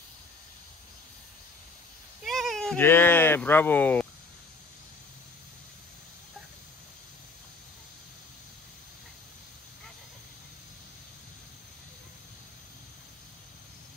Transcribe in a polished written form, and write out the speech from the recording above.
예, 브라보.